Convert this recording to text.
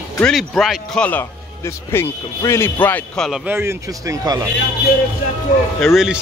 Really bright color, this pink, really bright color, very interesting color. It really